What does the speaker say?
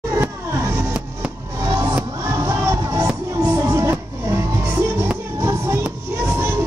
Ура! Слава всем созидателям, всем тем, кто своим честным